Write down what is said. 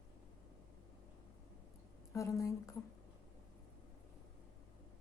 Гарненька.